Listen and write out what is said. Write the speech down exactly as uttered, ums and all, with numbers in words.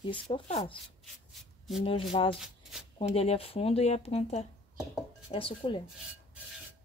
Isso que eu faço nos meus vasos, quando ele é fundo e a planta é suculenta.